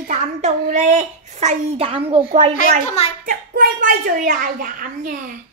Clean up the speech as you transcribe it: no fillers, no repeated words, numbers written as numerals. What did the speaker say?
膽到咧細膽過龜龜，係同埋即係龜龜最大膽嘅。